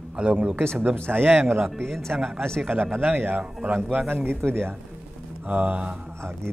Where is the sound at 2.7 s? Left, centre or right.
Right.